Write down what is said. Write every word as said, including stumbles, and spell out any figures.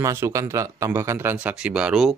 Masukkan tra- tambahkan transaksi baru.